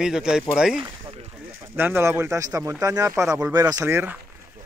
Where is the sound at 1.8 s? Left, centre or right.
Right.